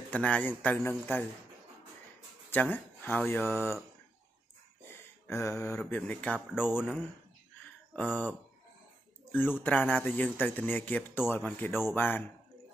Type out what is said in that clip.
តនាយើងទៅនឹងទៅអញ្ចឹងហើយរបៀបនៃការបដូរហ្នឹងលុះត្រាណាតែយើងទៅធនាគារផ្ទាល់បានគេដូរបាន។